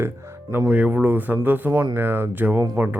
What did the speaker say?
நம்ம எவ்வளோ சந்தோஷமாக ஜெபம் பண்ணுறோம்.